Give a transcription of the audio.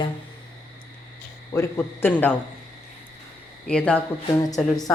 ഒരു കുത്തുണ്ടാവും. ഏതാ കുത്തെന്ന് വെച്ചാൽ ഒരു.